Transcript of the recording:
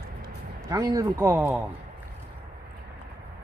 장인어른 거.